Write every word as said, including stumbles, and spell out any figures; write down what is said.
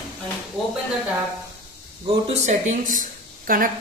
And open that app, go to settings, connect.